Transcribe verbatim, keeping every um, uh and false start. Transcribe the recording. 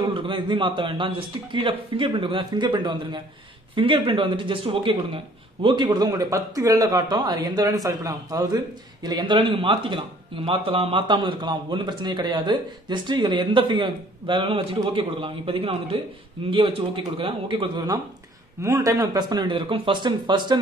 இருக்கும், இதையும் மாற்ற வேண்டாம். ஜஸ்ட் கீழே ஃபிங்கர் பிரிண்ட் இருக்கும், ஃபிங்கர் பிரிண்ட் வந்துருங்க. ஃபிங்கர் பிரிண்ட் வந்துட்டு ஜஸ்ட் ஓகே கொடுங்க. ஓகே கொடுத்தா உங்களுடைய பத்து விரலில் காட்டும். அது எந்த விரலும் செலக்ட் பண்ணலாம். அதாவது இதில் எந்த விரலும் நீங்கள் மாற்றிக்கலாம், நீங்கள் மாற்றலாம், மாற்றாமல் இருக்கலாம், ஒன்றும் பிரச்சனையே கிடையாது. ஜஸ்ட் இதில் எந்த ஃபிங்கர் விரலும் வச்சுட்டு ஓகே கொடுக்கலாம். இப்போதைக்கு நான் வந்துட்டு இங்கேயே வச்சு ஓகே கொடுக்குறேன். ஓகே கொடுக்குறேன்னா மூணு டைம் நம்ம ப்ரெஸ் பண்ண வேண்டியது இருக்கும். First time first time.